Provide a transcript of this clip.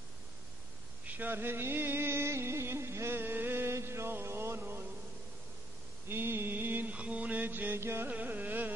شرح این هجران و این خون جگر.